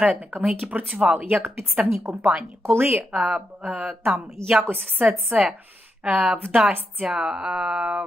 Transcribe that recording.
Які працювали як підставні компанії, коли там якось все це вдасться.